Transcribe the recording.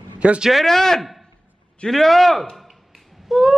Yes, Jaden! Julio!